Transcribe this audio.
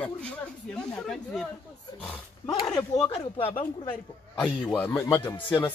Vari kuziva munhu akandirepa. Makarepwa, wakarepwa, bamukuru varipo. Aiwa, madam, siyana.